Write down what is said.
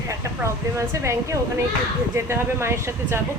একটা প্রবলেম আছে ব্যাংকে, ওখানে একটু যেতে হবে, মায়ের সাথে যাব।